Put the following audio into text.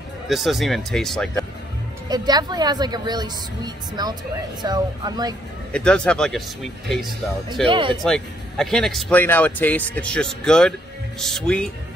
This doesn't even taste like that. It definitely has like a really sweet smell to it. So I'm like... It does have like a sweet taste though, too. Yeah. It's like, I can't explain how it tastes. It's just good, sweet.